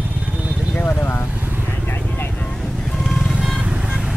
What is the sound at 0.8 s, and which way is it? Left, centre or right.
Speech, left.